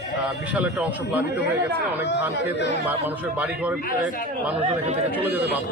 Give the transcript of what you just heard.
বিশাল একটা অংশ প্লাবিত হয়ে গেছে। অনেক ধান ক্ষেত এবং মানুষের বাড়ি ঘরের মানুষজন এখান থেকে চলে যেতে বাধ্য।